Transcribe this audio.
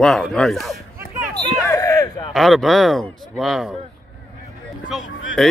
Wow, nice. Out of bounds. Wow.